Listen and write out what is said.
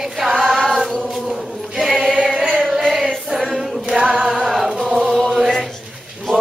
Kalu, gerele sãn gjavore.